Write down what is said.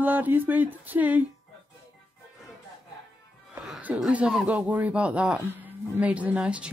Laddie's made the tea. So at least I haven't got to worry about that. Made us a nice.